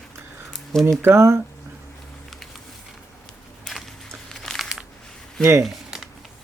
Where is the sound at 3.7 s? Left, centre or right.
Centre.